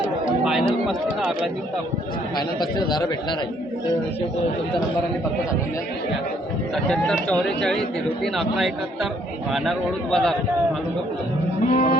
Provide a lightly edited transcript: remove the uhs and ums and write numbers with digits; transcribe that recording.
Final 35,000ला देऊन टाकू. Final 35,000 भेटणार आहे. तर शेठ, तुमचा नंबर आणि पत्ता सांगून द्या. 7744031171, राहणार वडूज बाजार, तालुका.